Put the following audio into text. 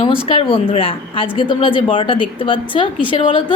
নমস্কার বন্ধুরা, আজকে তোমরা যে বড়াটা দেখতে পাচ্ছ কিসের বলো তো?